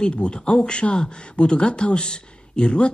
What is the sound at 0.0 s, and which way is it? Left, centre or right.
Speech, left.